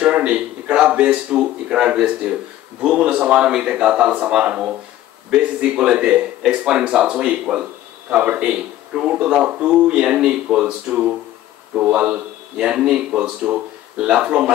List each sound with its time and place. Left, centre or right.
0.0 s speech: centre